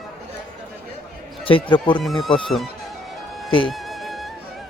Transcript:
चैत्र पौर्णिमेपासून ते.